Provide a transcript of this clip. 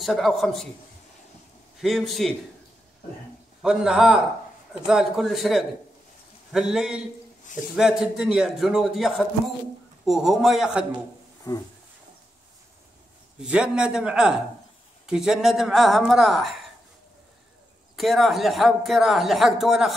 57 في مسيف. في النهار ظل كلش راقد، في الليل تبات الدنيا، الجنود يخدموا وهما يخدموا. جند معاهم، كي جند معاهم راح، كي راح لحقت وأنا.